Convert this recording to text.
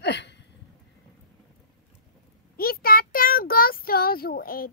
Está tão gostoso.